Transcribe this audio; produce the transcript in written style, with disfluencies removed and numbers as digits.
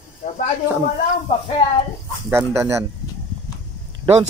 Kabado walang papel. Ganda niyan. Doon.